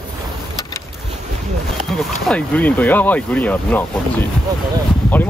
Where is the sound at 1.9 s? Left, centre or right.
Centre.